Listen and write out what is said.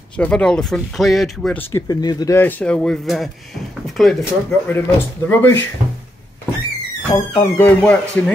So I've had all the front cleared. We had a skip in the other day, so we've cleared the front, got rid of most of the rubbish. Ongoing works in